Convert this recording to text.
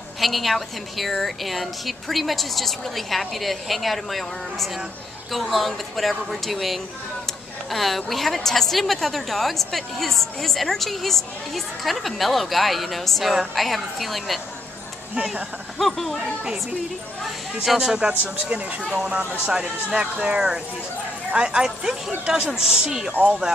Hanging out with him here, and he pretty much is just really happy to hang out in my arms and go along with whatever we're doing. We haven't tested him with other dogs, but his energy, he's kind of a mellow guy, you know, so I have a feeling that... Yeah. Oh, sweetie. He's also got some skin issue going on the side of his neck there, and I think he doesn't see all that